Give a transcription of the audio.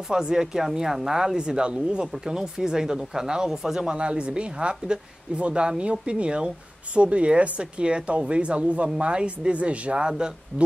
Vou fazer aqui a minha análise da luva, porque eu não fiz ainda no canal, vou fazer uma análise bem rápida e vou dar a minha opinião sobre essa que é talvez a luva mais desejada do